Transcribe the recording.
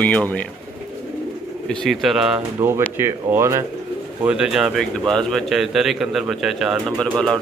में। इसी तरह दो बच्चे और हैं, वो इधर जहाँ पे एक दबाज बच्चा है, इधर एक अंदर बच्चा है 4 नंबर वाला। और।